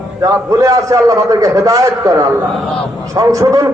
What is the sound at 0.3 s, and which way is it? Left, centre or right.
A man's voice, right.